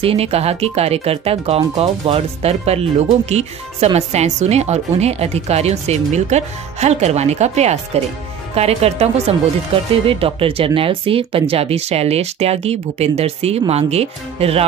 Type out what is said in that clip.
सिंह ने कहा कि कार्यकर्ता गांव-गांव, वार्ड स्तर पर लोगों की समस्याएं सुने और उन्हें अधिकारियों से मिलकर हल करवाने का प्रयास करें। कार्यकर्ताओं को संबोधित करते हुए डॉक्टर जरनैल सिंह, पंजाबी शैलेश त्यागी, भूपेंद्र सिंह मांगे,